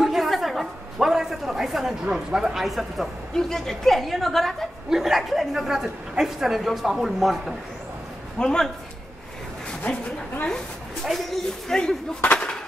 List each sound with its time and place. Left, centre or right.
0.0 s a woman's voice: centre
8.4 s a man's voice: centre
11.1 s speech: centre
12.2 s a sound: centre